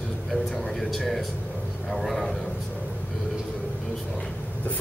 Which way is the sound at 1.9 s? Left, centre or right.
Centre.